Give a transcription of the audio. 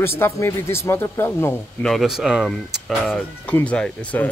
Stuff maybe this mother pearl? No. No, that's kunzite. It's a